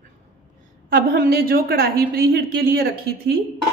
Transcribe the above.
अब हमने जो कढ़ाई प्रीहीट के लिए रखी थी,